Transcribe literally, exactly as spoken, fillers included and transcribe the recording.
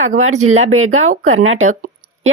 कागवाड, जिल्हा बेळगाव, कर्नाटक.